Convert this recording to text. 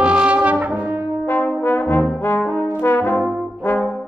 (no speech)